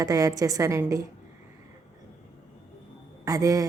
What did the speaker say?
తయారు చేశానండి. అదే.